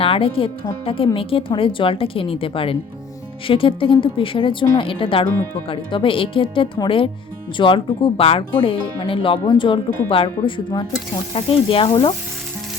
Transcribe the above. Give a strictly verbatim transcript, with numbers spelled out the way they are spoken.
না রেখে থোঁড়টাকে মেখে থোঁড়ের জলটা খেয়ে নিতে পারেন। সেক্ষেত্রে কিন্তু প্রেশারের জন্য এটা দারুণ উপকারী। তবে এক্ষেত্রে থোঁড়ের জলটুকু বার করে, মানে লবণ জলটুকু বার করে শুধুমাত্র থোঁড়টাকেই দেয়া হলো।